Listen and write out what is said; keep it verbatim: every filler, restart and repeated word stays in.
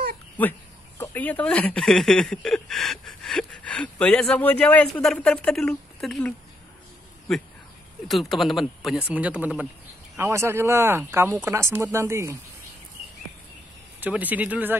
Wih, kok iya teman-teman? Banyak semutnya wes. Bentar, bentar, bentar dulu, bentar dulu. Wih, itu teman-teman, banyak semutnya teman-teman. Awas Akila, kamu kena semut nanti. Coba di sini dulu.